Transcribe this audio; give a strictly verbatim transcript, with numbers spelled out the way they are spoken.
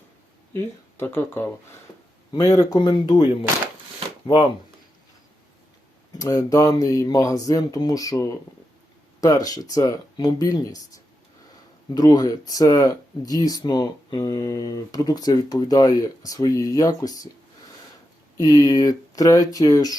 І така кава. Ми рекомендуємо вам е, даний магазин, тому що перше, це мобільність. Друге, це дійсно е, продукція відповідає своїй якості. І третє,